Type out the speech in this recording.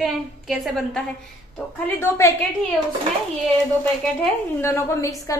कैसे बनता है। तो खाली 2 पैकेट ही है उसमें, ये 2 पैकेट है, इन दोनों को मिक्स कर।